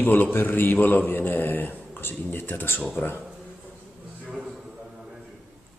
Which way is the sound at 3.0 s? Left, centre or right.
Left.